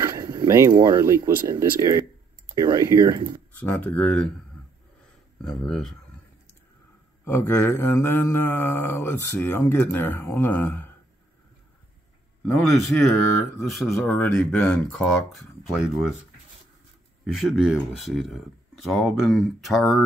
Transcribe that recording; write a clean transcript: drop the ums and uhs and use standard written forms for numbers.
Main water leak was in this area right here. It's not degrading. Never is. Okay, and then, let's see. I'm getting there. Hold on. Notice here, this has already been caulked, played with. You should be able to see that. It's all been tarred.